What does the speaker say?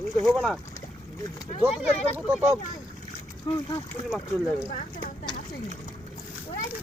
কিন্তু হবে না, যত দেরি করবো তত পুরি মাছ চলে যাবে।